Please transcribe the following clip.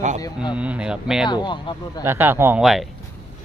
ครับ นี่ครับแม่ลูก ราคาห้องไว้